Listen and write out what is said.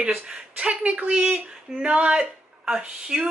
Just technically not a huge